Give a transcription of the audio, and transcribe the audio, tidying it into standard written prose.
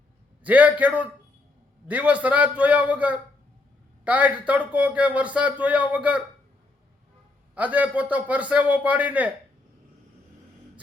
જે ખેડૂત દિવસ રાત જોયા વગર, ટાઈટ તડકો કે વરસાદ જોયા વગર આજે પોતે પરસેવો પાડીને.